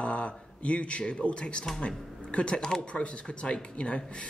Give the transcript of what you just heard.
YouTube, it all takes time. Could take, the whole process could take, you know,